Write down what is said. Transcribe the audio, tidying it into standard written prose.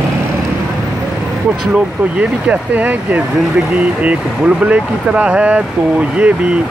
कुछ लोग तो ये भी कहते हैं कि ज़िंदगी एक बुलबुले की तरह है, तो ये भी।